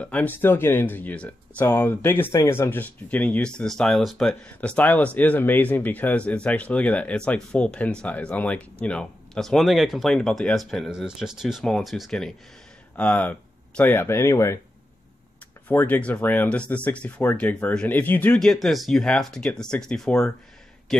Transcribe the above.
I'm still getting to use it. So the biggest thing is I'm just getting used to the stylus, but the stylus is amazing because it's actually, look at that, it's like full pen size. I'm like, you know, that's one thing I complained about the S Pen is it's just too small and too skinny. So yeah, but anyway, 4 gigs of RAM. This is the 64 gig version. If you do get this, you have to get the 64 gig.